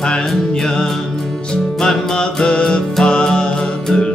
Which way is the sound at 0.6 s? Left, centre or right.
Centre.